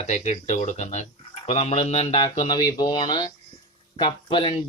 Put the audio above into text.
ഇട്ട് കൊടുക്കുന്നത്. അപ്പോൾ നമ്മളിന്ന് ഉണ്ടാക്കുന്ന വിഭവമാണ് കപ്പലണ്ടി.